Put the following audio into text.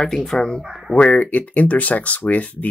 Starting from where it intersects with the